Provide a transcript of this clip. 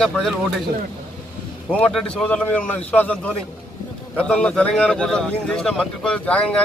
ప్రజలు ఓటేసారు. కోమటిరెడ్డి సోదరుల మీద ఉన్న విశ్వాసంతో గతంలో తెలంగాణ కోసం నేను చేసిన మంత్రి పదవి త్యాగం.